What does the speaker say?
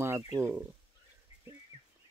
మాకు.